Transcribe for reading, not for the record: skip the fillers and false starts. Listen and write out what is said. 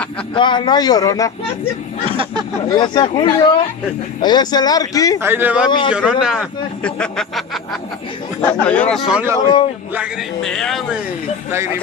No, no hay llorona. Ahí está Julio. Ahí está el Arqui. Ahí le va mi llorona. Hasta llora sola, güey. Lagrimea, güey. Lagrimea.